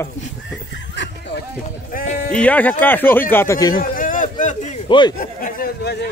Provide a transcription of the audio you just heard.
E haja cachorro e gato aqui, viu? Oi.